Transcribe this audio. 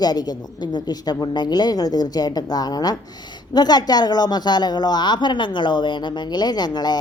വിചാരിക്കുന്നു. നിങ്ങൾക്ക് ഇഷ്ടമുണ്ടെങ്കിൽ നിങ്ങൾ തീർച്ചയായിട്ടും കാണണം. നിങ്ങൾക്ക് അച്ചാറുകളോ മസാലകളോ ആഭരണങ്ങളോ വേണമെങ്കിൽ ഞങ്ങളെ.